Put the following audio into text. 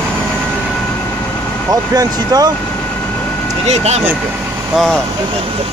Odpiąć ci to? Nie, tam. Aha.